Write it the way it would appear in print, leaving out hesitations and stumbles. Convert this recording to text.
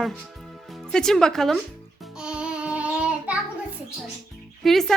Seçin bakalım. Ben bunu seçiyorum. Hürri sen.